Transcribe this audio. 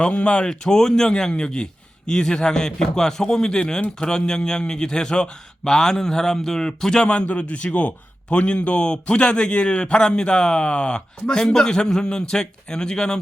정말 좋은 영향력이 이 세상의 빛과 소금이 되는 그런 영향력이 돼서 많은 사람들 부자 만들어 주시고 본인도 부자 되길 바랍니다. 고맙습니다. 행복이 샘솟는 책, 에너지가.